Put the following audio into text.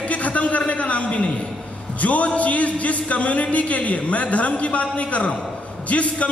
के खत्म करने का नाम भी नहीं है। जो चीज जिस कम्युनिटी के लिए, मैं धर्म की बात नहीं कर रहा हूं, जिस।